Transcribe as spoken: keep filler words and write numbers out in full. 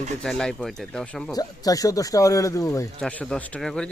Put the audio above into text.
নিতে চাই লাইভ ওয়েটে দেওয়া সম্ভব? চারশো দশ টাকা হলে দেবো ভাই। চারশো দশ টাকা করে।